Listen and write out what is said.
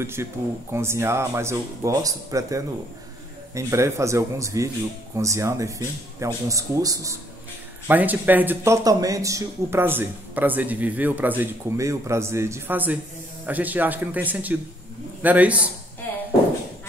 Tipo, cozinhar, mas eu gosto, pretendo em breve fazer alguns vídeos cozinhando, enfim, tem alguns cursos. Mas a gente perde totalmente o prazer. O prazer de viver, o prazer de comer, o prazer de fazer. A gente acha que não tem sentido. Não era isso? É.